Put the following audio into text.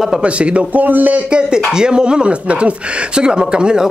Papa chéri, donc komeke te ye mo meme soki bamakambo nde.